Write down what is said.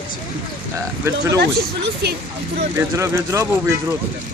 بالفلوس. الفلوس يطردوا. بيضربوا وبيطردوا.